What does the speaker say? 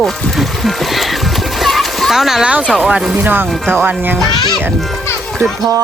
สาวนาลาวสะอ่อนพี่น้องสะอ่อนยังที่อันคือพ่อ